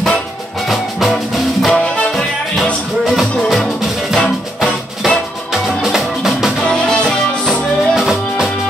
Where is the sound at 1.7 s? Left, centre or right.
Left.